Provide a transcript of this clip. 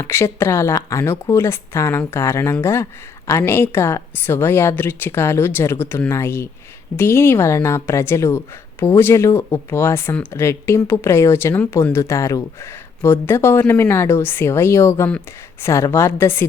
నక్షత్రాల అనుకూల స్థానం కారణంగా అనేక శుభయాదృచ్ఛికాలు జరుగుతున్నాయి. దీని వలన ప్రజలు పూజలు, ఉపవాసం రెట్టింపు ప్రయోజనం పొందుతారు. బుద్ధ పౌర్ణమి నాడు శివయోగం, సర్వార్థ.